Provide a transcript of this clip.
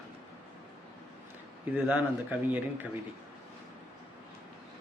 இதுதான் அந்த கவிஞரின் கவிதை.